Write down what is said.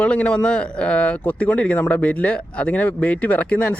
ഇങ്ങനെ വന്ന് കൊത്തിക്കൊണ്ടിരിക്കും നമ്മുടെ ബെയ്റ്റിൽ. അതിങ്ങനെ ബെയ്റ്റ് വിറയ്ക്കുന്ന.